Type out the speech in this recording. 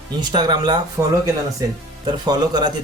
इंस्टाग्रामला follow केलं नसेल तर फॉलो करा.